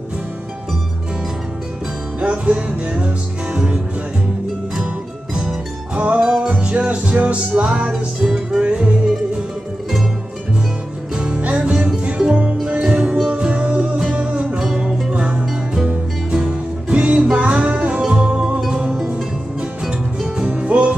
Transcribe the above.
Nothing else can replace. Oh, just your slightest embrace. And if you only would, oh my, be my own. For